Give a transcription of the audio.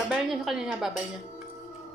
Babay niya sa kanina, babay niya.